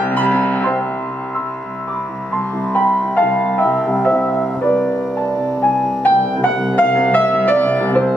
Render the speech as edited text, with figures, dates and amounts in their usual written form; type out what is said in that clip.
(no speech)